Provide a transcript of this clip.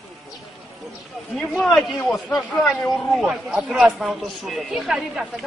Снимайте его с ножами, урод! А красного то что? Тихо, ребята.